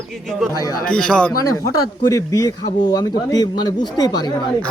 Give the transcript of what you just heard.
কি শখ? মানে হঠাৎ করে বিয়ে খাবো, আমি তো মানে বুঝতেই পারি না।